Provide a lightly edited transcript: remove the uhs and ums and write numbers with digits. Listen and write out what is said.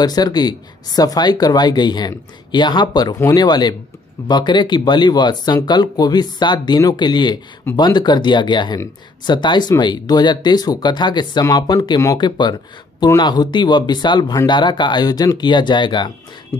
परिसर की सफाई करवाई गई है। यहाँ पर होने वाले बकरे की बलि व संकल्प को भी 7 दिनों के लिए बंद कर दिया गया है। 27 मई 2023 को कथा के समापन के मौके पर पूर्णाहुति व विशाल भंडारा का आयोजन किया जाएगा।